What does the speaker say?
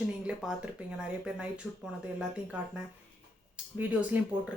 நீங்களே பார்த்துருப்பீங்க. நிறைய பேர் நைட் ஷூட் போனது எல்லாத்தையும் காட்டினேன், வீடியோஸ்லேயும் போட்டிருக்கேன்.